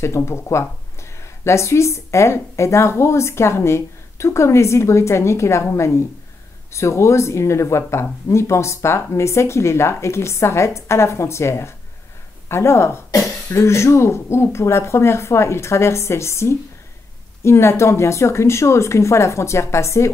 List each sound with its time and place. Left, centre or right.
0.0 s a woman's voice: left